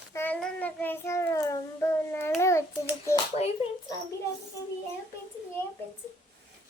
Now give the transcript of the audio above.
நானும் இந்த பென்சில் ரொம்ப நாளாக வச்சிருக்கேன். போய் ஃப்ரெண்ட்ஸ், நம்பிடாதீங்க. இது ஏன் பென்சில், ஏன் பென்சில்.